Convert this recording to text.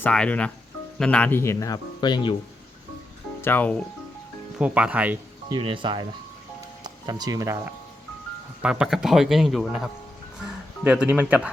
ทรายด้วยนะ นานๆที่เห็นนะครับ ก็ยังอยู่ เจ้า พวกปลาไทยที่อยู่ในทรายนะ จำชื่อไม่ได้ละ ปลากระเป๋าก็ยังอยู่นะครับ เดี๋ยวตัวนี้มันกัด